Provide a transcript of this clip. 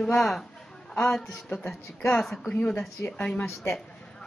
はアーティストたちが作品を出し合いまして。